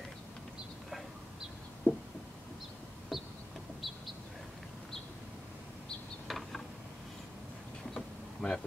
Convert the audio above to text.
I'm gonna have to